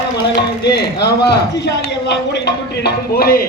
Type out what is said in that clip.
மழை பெய்து ஆமா. பட்சிசாலி எல்லாம் கூட இன்புற்று இருக்கும் போது.